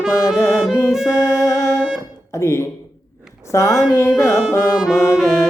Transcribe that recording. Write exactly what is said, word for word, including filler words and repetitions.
పద ని స. అది సా ని ద ప మ గ.